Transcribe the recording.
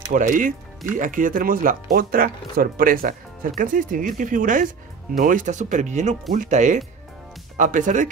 Por ahí. Y aquí ya tenemos la otra sorpresa. ¿Se alcanza a distinguir qué figura es? No, está súper bien oculta, ¿eh? A pesar de